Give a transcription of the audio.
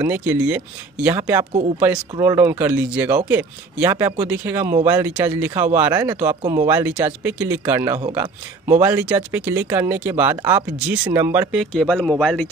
करने के लिए यहाँ पे आपको ऊपर स्क्रॉल डाउन कर लीजिएगा। ओके, यहाँ पे आपको दिखेगा मोबाइल रिचार्ज लिखा हुआ आ रहा है ना, तो आपको मोबाइल रिचार्ज पे क्लिक करना होगा। मोबाइल रिचार्ज पे क्लिक करने के बाद आप जिस नंबर पे केवल मोबाइल रिचार्ज